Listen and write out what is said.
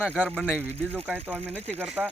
ઘર બનાવી, બીજું કાંઈ તો અમે નથી કરતા.